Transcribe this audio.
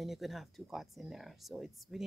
And you can have two cots in there. So it's really